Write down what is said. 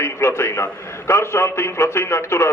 Inflacyjna. Tarcza antyinflacyjna, która